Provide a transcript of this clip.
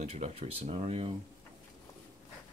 Introductory scenario.